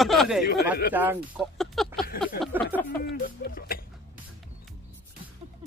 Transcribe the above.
失礼、まっちゃんこ。